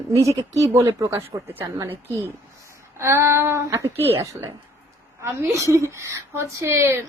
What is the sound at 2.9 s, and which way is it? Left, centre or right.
Speech, right.